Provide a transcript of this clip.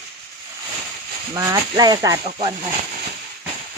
มาไล่อากาศออกก่อนค่ะ